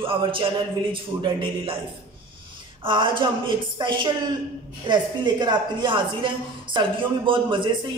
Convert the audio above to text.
Our channel Village Food and Daily Life. आज हम एक स्पेशल रेसिपी लेकर आपके लिए हाजिर हैं। सर्दियों में बहुत मज़े से।